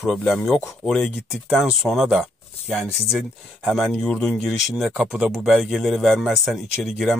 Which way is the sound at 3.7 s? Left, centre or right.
Centre.